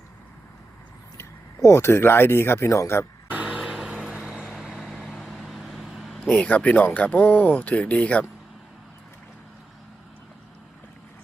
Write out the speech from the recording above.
โอ้ถือลายดีครับพี่น้องครับ นี่ครับพี่น้องครับ โอ้ถือดีครับ